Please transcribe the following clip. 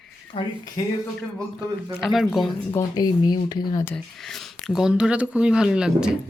আগে খেয়ে তোকে বলতে হবে। আমার এই মেয়ে উঠে না যায়। গন্ধটা তো খুবই ভালো লাগছে।